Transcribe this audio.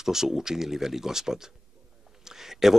Što su učinili, veli Gospod. Evo.